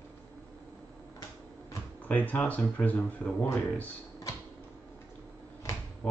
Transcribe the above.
Klay Thompson Prism for the Warriors.